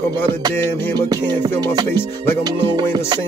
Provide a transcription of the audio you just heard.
About a damn hammer, can't feel my face like I'm Lil Wayne or Sam.